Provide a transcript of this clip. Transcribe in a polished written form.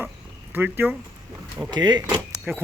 불 띠용. 오케이.